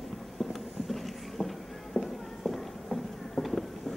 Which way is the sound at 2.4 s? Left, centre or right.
Centre.